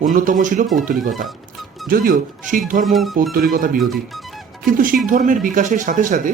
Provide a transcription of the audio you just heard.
অন্যতম ছিল পৌত্তলিকতা। যদিও শিখ ধর্ম পৌত্তলিকতা বিরোধী, কিন্তু শিখ ধর্মের বিকাশের সাথে সাথে।